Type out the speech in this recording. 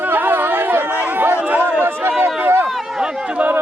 Başka kapıya.